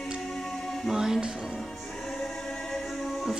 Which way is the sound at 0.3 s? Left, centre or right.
Centre.